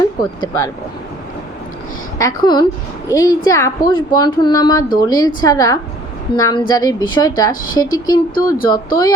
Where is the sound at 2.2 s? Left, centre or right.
Centre.